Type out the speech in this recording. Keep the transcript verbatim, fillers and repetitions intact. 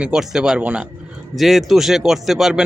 করতে পারবো না। যেহেতু সে করতে পারবে।